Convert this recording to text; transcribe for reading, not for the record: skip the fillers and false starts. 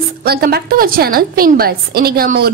Welcome back to our channel Twin Birds. இன்னைக்கு நம்ம ஒரு